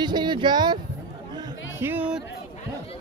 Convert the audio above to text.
You change your dress? Cute.